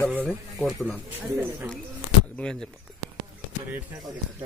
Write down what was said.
కోరుతున్నాను. నువ్వేం చెప్పు.